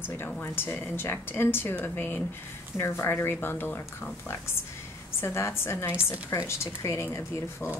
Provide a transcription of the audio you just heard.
We don't want to inject into a vein, nerve, artery bundle, or complex. So that's a nice approach to creating a beautiful